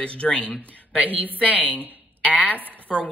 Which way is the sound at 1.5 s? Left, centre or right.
Left.